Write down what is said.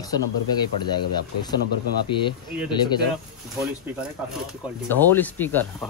190 रुपये का ही पड़ जाएगा भाई आपको। 190 रुपये में आप ये लेके जाओ। ढोल स्पीकर है, काफी अच्छी क्वालिटी। ढोल स्पीकर।